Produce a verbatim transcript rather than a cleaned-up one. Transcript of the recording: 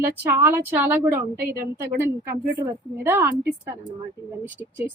ఇలా చాలా చాలా కూడా ఉంటాయి. ఇదంతా కూడా నేను కంప్యూటర్ వర్క్ మీద అంటిస్తాను అనమాట, ఇవన్నీ స్టిక్ చేసి.